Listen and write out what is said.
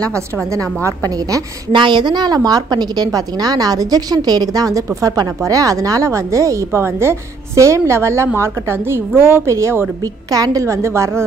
First வந்து நான் mark பண்ணிக்கிட்டேன். நான் எதனால் மார்க் பண்ணிக்கிட்டேன்னு பார்த்தீங்கன்னா, நான் ரிஜெக்ஷன் ட்ரேடுக்கு தான் வந்து ப்ரிஃபர் பண்ண போகிறேன். அதனால் வந்து இப்போ வந்து சேம் லெவலில் மார்க்கெட் வந்து இவ்வளோ பெரிய ஒரு பிக் கேண்டில் வந்து வர்றது.